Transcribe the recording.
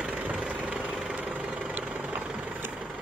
(no speech)